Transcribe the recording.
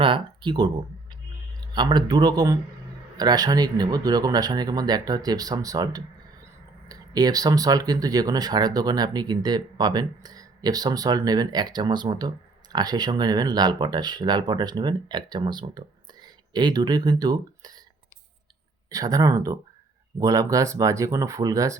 আমরা কি করব? আমরা দুরকম রাসায়নিক নেব। দুরকম রাসায়নিকের মধ্যে একটা হচ্ছে এপসাম সল্ট। এই এপসাম সল্ট কিন্তু যে কোনো সারের দোকানে আপনি কিনতে পাবেন। এপসাম সল্ট নেবেন 1 চামচ মতো, আর সেই সঙ্গে নেবেন লাল পটাশ। লাল পটাশ নেবেন 1 চামচ মতো। এই দুটোই কিন্তু সাধারণত গোলাপ গাছ বা যে কোনো ফুল গাছ।